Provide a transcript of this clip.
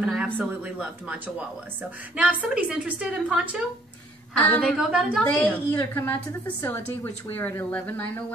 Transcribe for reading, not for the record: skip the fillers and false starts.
And I absolutely loved my Chihuahua. So now if somebody's interested in Pancho, how do they go about adopting him? They either come out to the facility, which we are at 11901